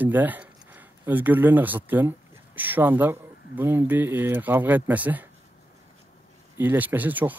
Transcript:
Özgürlüğünü kısıtlıyorsun. Şu anda bunun bir kavga etmesi, iyileşmesi çok.